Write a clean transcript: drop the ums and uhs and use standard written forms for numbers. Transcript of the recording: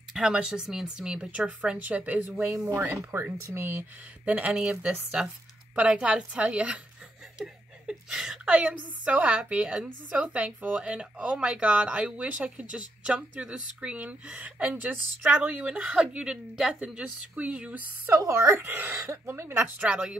how much this means to me, but your friendship is way more important to me than any of this stuff. But I gotta tell you, I am so happy and so thankful, and oh my god, I wish I could just jump through the screen and just straddle you and hug you to death and just squeeze you so hard. Well, maybe not straddle you.